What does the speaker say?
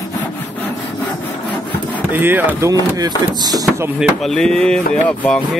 Hei hi a dung hi feet 24 nia vang hi.